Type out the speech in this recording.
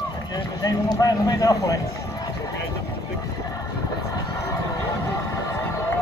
Je hebt 750 meter afgelegd.